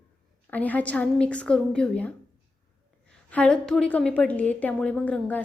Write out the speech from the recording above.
आणि हा छान मिक्स करून घेऊया. हळद थोडी कमी पडली आहे, त्यामुळे मग रंग.